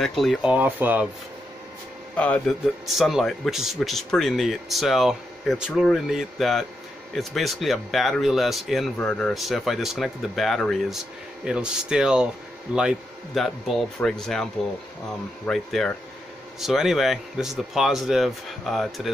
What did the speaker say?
Directly off of the sunlight, which is pretty neat. So it's really, really neat that it's basically a batteryless inverter. So if I disconnected the batteries, it'll still light that bulb, for example, right there. So anyway, this is the positive to this.